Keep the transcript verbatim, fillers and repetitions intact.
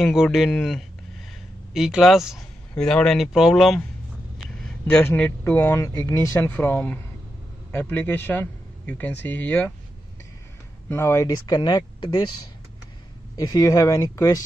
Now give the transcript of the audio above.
Good in E-Class without any problem. Just need to on ignition from application. You can see here. Now I disconnect this. If you have any question.